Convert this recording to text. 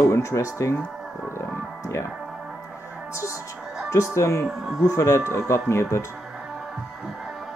Interesting, but yeah, it's just a woofer that got me a bit.